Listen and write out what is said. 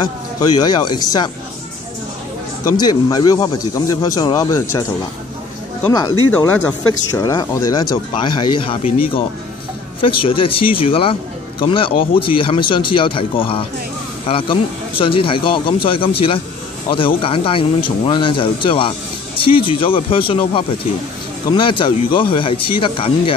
佢如果有 except，咁即係唔係 real property，咁即係 personal 啦，咁就 chattel 啦。咁嗱呢度咧就 fixture 咧，我哋咧就擺喺下邊呢個 fixture，即係黐住噶啦。咁咧我好似係咪上次有提過下？係啦，咁上次提過，咁所以今次咧我哋好簡單咁樣重溫咧，就即係話黐住咗個 personal property。咁咧就如果佢係黐得緊嘅。